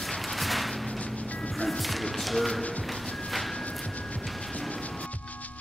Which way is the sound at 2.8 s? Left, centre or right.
Centre.